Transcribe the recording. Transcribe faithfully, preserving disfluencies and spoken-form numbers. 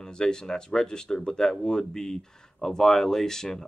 Organization that's registered, but that would be a violation.